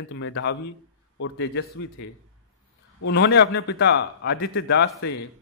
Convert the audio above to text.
मेधावी और तेजस्वी थे। उन्होंने अपने पिता आदित्य दास से।